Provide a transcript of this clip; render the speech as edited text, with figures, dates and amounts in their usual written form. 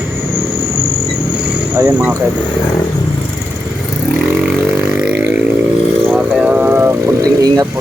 Ayan mga kaibigan. Kaya kunting ingat po.